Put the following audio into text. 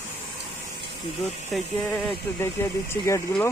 দূর থেকে একটু দেখিয়ে দিচ্ছি গেটগুলো।